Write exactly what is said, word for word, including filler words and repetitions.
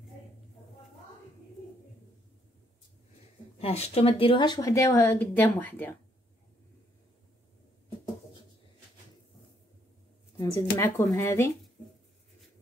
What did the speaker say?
ها شفتوا ما ديروهاش وحده قدام وحده. نزيد معكم هذه.